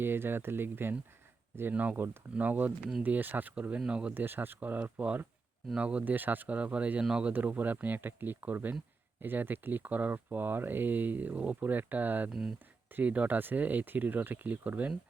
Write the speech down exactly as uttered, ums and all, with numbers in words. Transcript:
এই জায়গাতে লিখবেন যে নগদ, নগদ দিয়ে সার্চ করবেন। নগদ দিয়ে সার্চ করার পর নগদ দিয়ে সার্চ করার পর এই যে নগদের উপরে আপনি একটা ক্লিক করবেন। এই জায়গাতে ক্লিক করার পর এই ওপরে একটা থ্রি ডট আছে, এই থ্রি ডটে ক্লিক করবেন।